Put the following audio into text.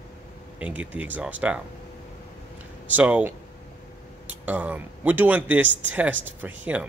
and get the exhaust out. So we're doing this test for him.